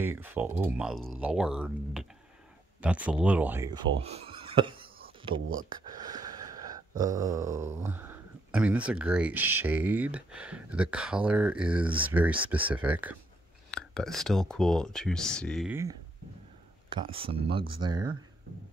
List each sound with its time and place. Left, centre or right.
0.0 s speech: centre
4.0 s a sound: centre
7.0 s speech: centre